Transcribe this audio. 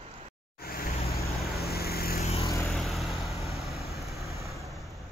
(no speech)